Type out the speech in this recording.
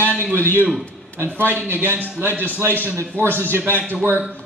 Standing with you and fighting against legislation that forces you back to work.